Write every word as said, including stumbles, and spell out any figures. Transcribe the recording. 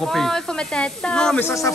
Il faut mettre un tas. Non, mais ça, ça.